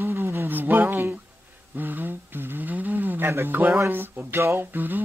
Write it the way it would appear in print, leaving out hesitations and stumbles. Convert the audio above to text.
Spooky. And the chorus will go.